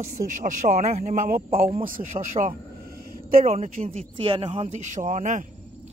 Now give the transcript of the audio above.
Sự sò sò nè, nên mà mất bảo mất sự sò sò. Thế rồi nó chuyện gì tiền nó hòn gì sò nè.